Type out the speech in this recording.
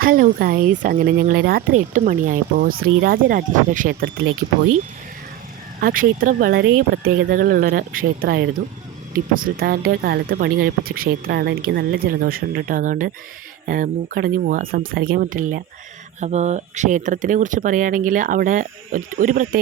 Hello guys, അങ്ങനെ ഞങ്ങൾ രാത്രി 8 മണിയായപ്പോൾ ശ്രീരാജരാജേശ്വര ക്ഷേത്രത്തിലേക്ക് പോയി. ആ ക്ഷേത്രം വളരെ പ്രത്യേകതകളുള്ളൊരു ക്ഷേത്രമായിരുന്നു. ടിപ്പു സുൽത്താന്റെ കാലത്ത് പണി കഴിപ്പിച്ച ക്ഷേത്രമാണ്. എനിക്ക് നല്ല ജലദോഷമുണ്ട് കേട്ടോ, അതുകൊണ്ട് മൂക്കടഞ്ഞു പോവാ, സംസാരിക്കാൻ പറ്റില്ല. അപ്പോൾ ക്ഷേത്രത്തിനെ കുറിച്ച് പറയുകയാണെങ്കിൽ അവിടെ ഒരു പ്രത്യേക.